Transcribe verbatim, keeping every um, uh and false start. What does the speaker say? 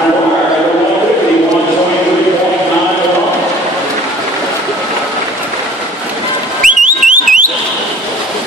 Number one fifty, one twenty-three point nine one.